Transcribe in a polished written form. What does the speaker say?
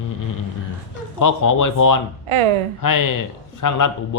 ก็ขออวยพร เออ ให้ช่างรัฐอุบ